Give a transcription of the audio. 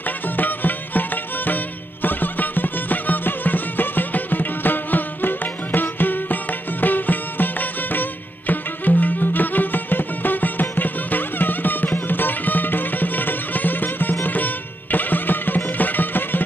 (no speech)